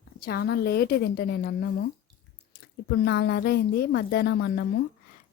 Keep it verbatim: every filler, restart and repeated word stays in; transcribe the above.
చాలా లేట్ తింటా నేను అన్నము. ఇప్పుడు నాలుగున్నర అయింది మధ్యాహ్నం అన్నము.